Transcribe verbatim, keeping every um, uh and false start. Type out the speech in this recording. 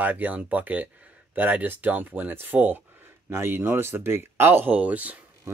Five gallon bucket that I just dump when it's full. Now you notice the big out hose.